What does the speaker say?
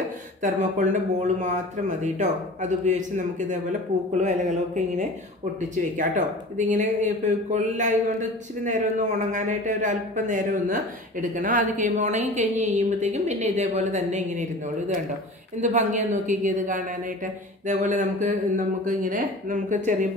തെർമോക്കോളിന്റെ ball മാത്രം മതി കേട്ടോ. അതുപയോഗിച്ച് നമുക്ക് ഇതേപോലെ പൂക്കളും ഇലകളും ഒക്കെ ഇങ്ങനെ ഒട്ടിച്ച് വെക്കാം കേട്ടോ. ഇതിങ്ങനെ ഫെവിക്കോളിലായതുകൊണ്ട് ഇച്ചിരി നേരം ഒന്ന് ഉണങ്ങാനായിട്ട് ഒരു അല്പം നേരം ഒന്ന് എടുക്കണം. അത് കഴിയുമ്പോൾ ഉണങ്ങി കഴിഞ്ഞ് കഴിയുമ്പോഴത്തേക്കും പിന്നെ ഇതേപോലെ തന്നെ ഇങ്ങനെ ഇരുന്നോളൂ. ഇത് കണ്ടോ എന്ത് ഭംഗിയാണ് നോക്കിക്കേ ഇത് കാണാനായിട്ട്. ഇതേപോലെ നമുക്ക് ചെറിയ